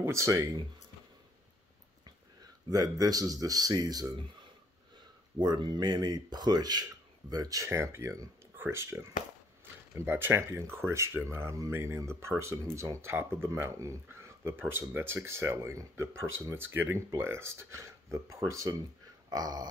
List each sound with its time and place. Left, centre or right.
0.0 s speech: right
2.7 s speech: right
5.4 s speech: right
10.5 s speech: right
14.2 s speech: right
19.2 s a sound: right